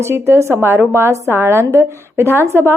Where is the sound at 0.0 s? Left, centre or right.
Right.